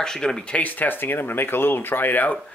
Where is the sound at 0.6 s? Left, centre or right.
Left.